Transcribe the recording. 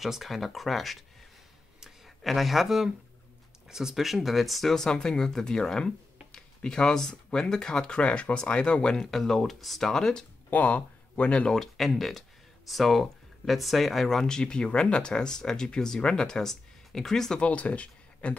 Just kind of crashed. And I have a suspicion that it's still something with the VRM, because when the card crashed was either when a load started or when a load ended. So let's say I run GPU render test, a GPU-Z render test, increase the voltage, and